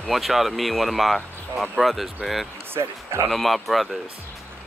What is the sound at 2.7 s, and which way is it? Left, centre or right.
Speech, right.